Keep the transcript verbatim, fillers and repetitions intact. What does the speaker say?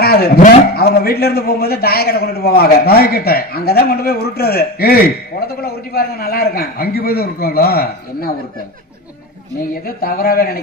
அவங்க வீட்டுல இருந்து போகும்போது தாயக்கட்டை கொண்டுட்டு போவாங்க. தாயக்கட்டை அங்கதான் கொண்டு போய் உருட்டுறது. ஏய், குளத்துக்குள்ள உருட்டி பாருங்க, நல்லா இருக்கும். அங்க போய் தான் உருட்டுவாங்களா? என்ன உருட்டு? நீங்க எதுவும் தவறாவே நினைக்க.